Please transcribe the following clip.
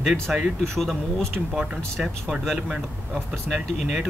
They decided to show the most important steps for development of personality innate.